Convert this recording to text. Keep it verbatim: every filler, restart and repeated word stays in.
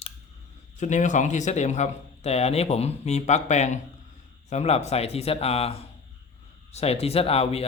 ชุดนี้เป็นของ ที แซด เอ็ม ครับ แต่อันนี้ผมมีปลั๊กแปลง สำหรับใส่ ที แซด อาร์ ใส่ ที แซด อาร์ วี